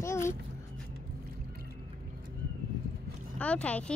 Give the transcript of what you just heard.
Chewy. Okay,